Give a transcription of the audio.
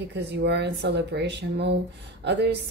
Because you are in celebration mode. Others